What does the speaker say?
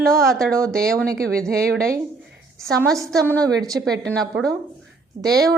అతడు దేవునికి విధేయుడై సమస్తమును విడిచిపెట్టినప్పుడు దేవుడు.